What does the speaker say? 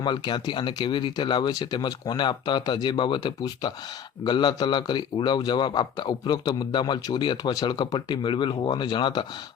ક્યાંથી અને કેવી રીતે લાવે છે તેમજ કોને આપતા હતા જે બાબતે પૂછતા ગલ્લા તલ્લા કરી ઉડાવ જવાબ આપતા ઉપરોક્ત મુદ્દામાલ ચોરી અથવા છળકપટથી મેળવેલ હોવાનું જણાતા.